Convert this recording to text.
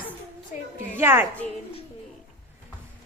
П'ять.